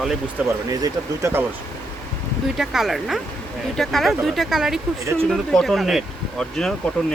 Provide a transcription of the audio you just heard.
তাহলে বুঝতে পারবেন। এই যে এটা দুইটা কালার, দুইটা কালার না? দুইটা কালার, দুইটা কালারই খুব সুন্দর। এটা কিন্তু cotton net, original cotton.